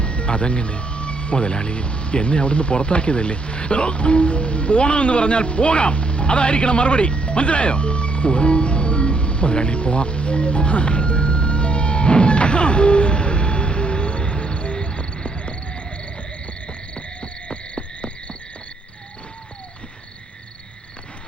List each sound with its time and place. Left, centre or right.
0.0 s music: left
16.6 s owl: left